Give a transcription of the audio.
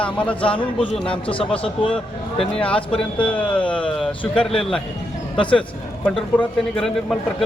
आम्हाला जाणून बुजून आमचं सभासत्व त्यांनी आजपर्यंत स्वीकारलेलं नाही. तसेच पंढरपुरात त्यांनी गृहनिर्माण प्रकल्प.